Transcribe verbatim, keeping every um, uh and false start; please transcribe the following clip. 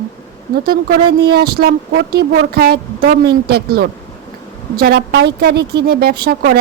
নতুন করে নিয়ে আসলাম কোটি বোরখা, একদম ইনটেক লোড। যারা পাইকারি কিনে ব্যবসা করে।